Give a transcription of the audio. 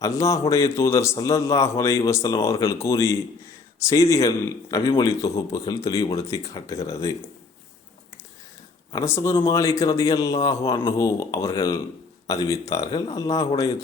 அல்லாஹுடைய தூதர் ஸல்லல்லாஹு அலைஹி வஸல்லம் அவர்கள் கூறி செய்திகள் நபிமொழி தொகுப்புகள் தெளிவுபடுத்தி காட்டுகிறது. அனஸ் இப்னு மாலிக் ரலியல்லாஹு அன்ஹு அவர்கள் அறிவித்தார்கள், அல்லாஹுடைய